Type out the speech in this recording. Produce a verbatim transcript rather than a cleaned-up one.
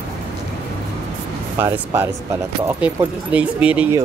Pares-pares pala to. Okay, for today's video.